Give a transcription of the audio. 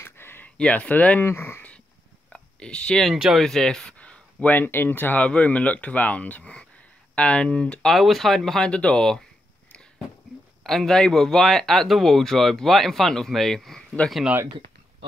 Yeah, so then she and Joseph went into her room and looked around. And I was hiding behind the door. And they were right at the wardrobe, right in front of me, looking like,